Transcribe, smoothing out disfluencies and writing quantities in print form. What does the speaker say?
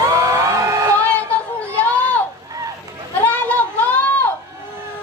कोई तो सुन लो रे लोगो।